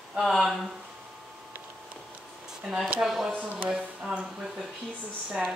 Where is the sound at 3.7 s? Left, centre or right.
Centre.